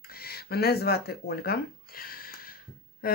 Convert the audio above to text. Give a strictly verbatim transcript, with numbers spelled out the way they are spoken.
Мене звати Ольга.